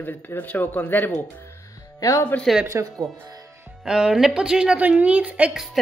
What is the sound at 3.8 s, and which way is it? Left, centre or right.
Speech, centre.